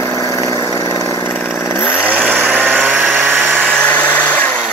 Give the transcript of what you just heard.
(no speech)